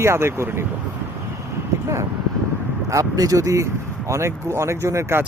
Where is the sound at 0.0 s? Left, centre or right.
Right.